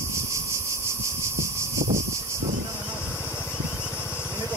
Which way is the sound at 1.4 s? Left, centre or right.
Right.